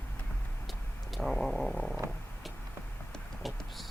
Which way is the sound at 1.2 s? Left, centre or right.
Centre.